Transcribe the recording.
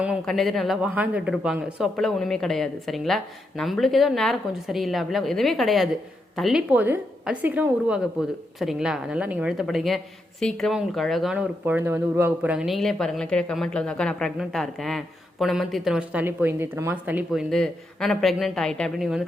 அவங்க கண்ணெதிர நல்லா வாழ்ந்துட்டு இருப்பாங்க. ஸோ அப்போல்லாம் ஒன்றுமே கிடையாது, சரிங்களா? நம்மளுக்கு ஏதோ நேரம் கொஞ்சம் சரியில்லை அப்படிலாம் எதுவுமே கிடையாது. தள்ளி போகுது, அது சீக்கிரம் உருவாக போகுது, சரிங்களா? அதனால் நீங்கள் வருத்தப்படாதீங்க. சீக்கிரமாக உங்களுக்கு அழகான ஒரு குழந்தை வந்து உருவாக போகிறாங்க. நீங்களே பாருங்களேன், கீழே கமெண்ட்டில் வந்தாக்கா நான் ப்ரெக்னெண்ட்டாக இருக்கேன், போன மந்த் இத்தனை வருஷம் தள்ளி போயிருந்து, இத்தனை மாதம் தள்ளி போயிருந்து நான் ப்ரெக்னென்ட் ஆகிட்டேன் அப்படின்னு நீங்கள் வந்து.